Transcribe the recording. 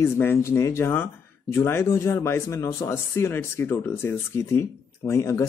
Benz ने जहां जुलाई 2022 में 980 यूनिट्स की टोटल सेल्स की थी, वहीं अगस्त।